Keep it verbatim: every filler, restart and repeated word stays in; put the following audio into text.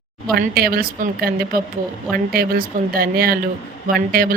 One table spoon కందిపప్పు, one table spoon ధనియాలు, one table.